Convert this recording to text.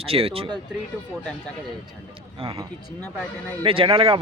చేయొచ్చు. Total 3 to 4 times దాకా చేయొచ్చు అండి. మీకు ఈ చిన్న ప్యాక్ అయినా. అంటే జనరల్గా.